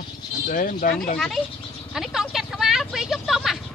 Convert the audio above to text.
ទេមិនដឹង អានេះកង់ចាត់ក្បាលពេលយប់ទុំ។